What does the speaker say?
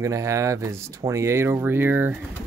Gonna have is 28 over here.